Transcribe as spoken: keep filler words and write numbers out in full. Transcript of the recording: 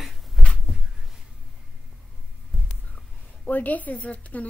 Or this is what's gonna